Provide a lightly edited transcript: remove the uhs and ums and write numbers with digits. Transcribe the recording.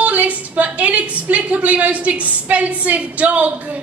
Smallest but inexplicably most expensive dog.